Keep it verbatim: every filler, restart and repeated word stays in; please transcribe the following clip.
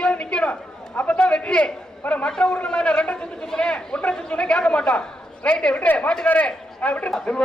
நிக்கணும், அப்பதான் வெற்றி. அப்புறம் மற்ற ஊர்ல நான் ரெண்டரை சுத்து சுத்துனேன், ஒன்றரை சுத்துனேன் கேட்க மாட்டான். ரைட்டு, விட்டுரு மாட்டுக்காரு, விட்டுரு.